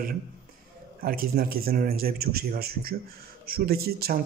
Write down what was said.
Herkesin herkesten öğreneceği birçok şey var çünkü. Şuradaki çanta.